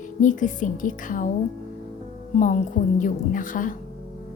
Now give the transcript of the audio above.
นี่คือสิ่งที่เขา มองคุณอยู่นะคะ